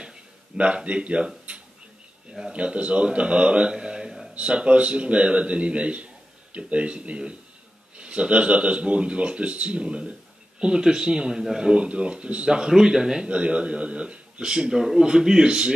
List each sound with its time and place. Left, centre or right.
0.0 s a sound: centre
2.5 s speech: right
4.4 s speech: right
12.4 s speech: centre